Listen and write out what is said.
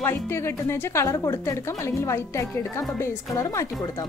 White കിട്ടുന്ന വെച്ചാൽ colour കൊടുത്തെടുക്കാം, അല്ലെങ്കിൽ വൈറ്റ് ആക്കി എടുക്കാം. അപ്പോൾ ബേസ് കളർ മാറ്റി കൊടുത്താൽ.